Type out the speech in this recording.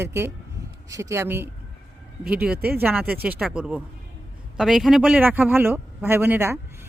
সেটি আমি ভিডিওতে জানাতে চেষ্টা করব। তবে এখানে বলে রাখা ভালো ভাই বোনেরা,